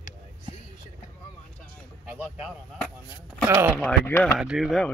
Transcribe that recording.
See, you should have come home on time. I lucked out on that one, man. Oh my God, dude, that was.